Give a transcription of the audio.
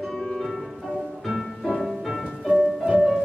(no speech)